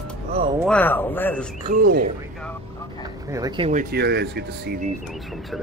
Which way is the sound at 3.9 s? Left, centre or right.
Right.